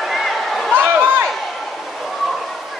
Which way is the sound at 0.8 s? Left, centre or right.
Right.